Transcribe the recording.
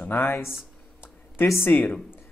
Terceiro,